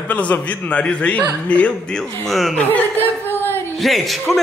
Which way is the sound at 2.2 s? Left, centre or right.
Centre.